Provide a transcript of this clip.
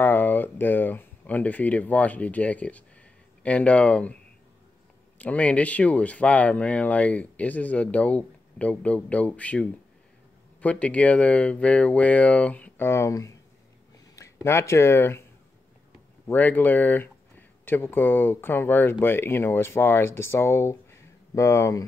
The Undefeated Varsity Jackets. And I mean, this shoe is fire, man. Like, this is a dope, dope, dope, dope shoe. Put together very well. Not your regular, typical Converse, but, you know, as far as the sole.